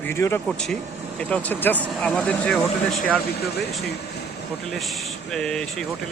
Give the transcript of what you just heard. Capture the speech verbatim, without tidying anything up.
ভিডিওটা করছি এটা হচ্ছে জাস্ট আমাদের যে হোটেলের শেয়ার বিক্রি হবে সেই হোটেলের সেই হোটেলের।